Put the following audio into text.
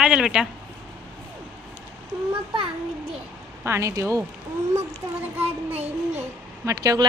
काय झालं बेटा? मम्मा, पाणी दे. पाणी देऊ? मग तुम्हाला काय नाही. मटक्या.